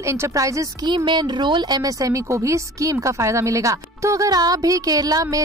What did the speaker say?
Enterprises scheme में enrol MSME को भी स्कीम का फायदा मिलेगा। तो अगर आप भी केरला में